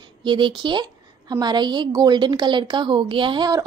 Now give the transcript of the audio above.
ये देखिए हमारा ये गोल्डन कलर का हो गया है और।